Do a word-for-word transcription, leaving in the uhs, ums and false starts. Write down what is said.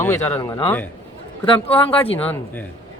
나무에 자라는 거는. 예. 그 다음 또 한 가지는 예.